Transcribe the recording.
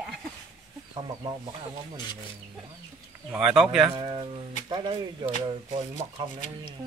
Không mật mật ong của mình. Mật ong tốt chứ. Tới đấy giờ rồi coi mật không đấy.